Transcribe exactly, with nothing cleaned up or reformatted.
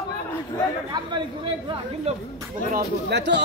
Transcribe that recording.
لا.